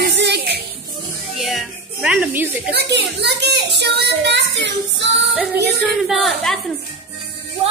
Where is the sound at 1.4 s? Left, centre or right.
Centre.